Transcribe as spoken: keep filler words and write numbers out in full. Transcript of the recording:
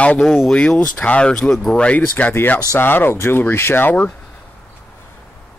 Alloy wheels, tires look great. It's got the outside auxiliary shower.